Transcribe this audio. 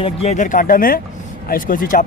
रख दिया इधर कांटा में, इसको ऐसी चाप।